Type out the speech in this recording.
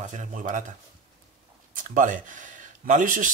Es muy barata. Vale. Malicious.